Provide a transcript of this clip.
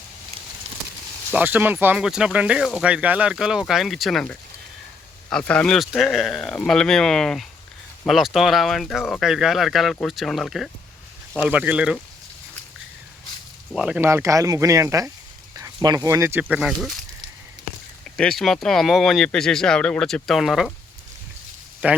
Last time మన ఫామ్కి వచ్చినప్పుడు అండి ఒక 5 కాయలు 6 కాయలు ఒక ఆయనకి ఇచ్చానండి. వాళ్ళ ఫ్యామిలీ వస్తే మళ్ళీ మేము మళ్ళీ వస్తాం రామంటే ఒక 5 కాయలు 6 కాయలు కోసి వాళ్ళకి, వాళ్ళు పట్టుకెళ్ళారు. వాళ్ళకి 4 కాయలు ముగ్గునాయి అంట. మనం ఫోన్ చేసి చెప్పారు నాకు. టేస్ట్ మాత్రం అమోఘం అని చెప్పేసి ఆవిడ కూడా చెప్తా ఉన్నారు.